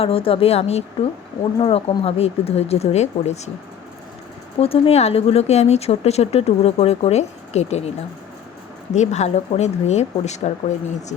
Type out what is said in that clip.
তবে আমি একটু অন্যরকমভাবে একটু ধৈর্য ধরে করেছি। প্রথমে আলুগুলোকে আমি ছোট্ট ছোট্ট টুকরো করে করে কেটে নিলাম, দিয়ে ভালো করে ধুয়ে পরিষ্কার করে নিয়েছি।